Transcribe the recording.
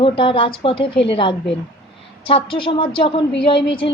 দেহটা রাজপথে ফেলে রাখবেন। ছাত্র সমাজ যখন বিজয় মিছিল।